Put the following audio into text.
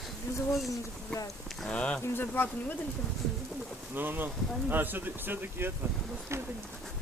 Бензовозы не заправляют. А. Им зарплату не выдали, не выдали. Ну-ну-ну. А, все-таки это. Бастуют они.